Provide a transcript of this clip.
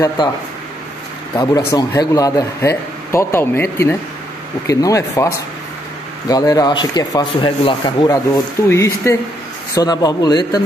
Já tá carburação regulada totalmente, né? Porque não é fácil. Galera acha que é fácil regular carburador Twister só na borboleta.